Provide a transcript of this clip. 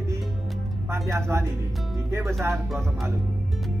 Di panti asuhan ini, di K Besar Pelosok Maluku.